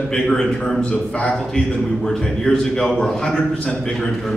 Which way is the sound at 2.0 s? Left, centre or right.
Centre.